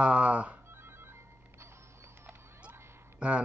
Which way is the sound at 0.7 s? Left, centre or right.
Right.